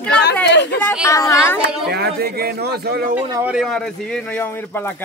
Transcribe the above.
Fíjate que no, solo una hora iban a recibir, no íbamos a ir para la casa.